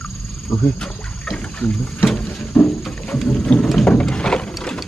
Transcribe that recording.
โอเค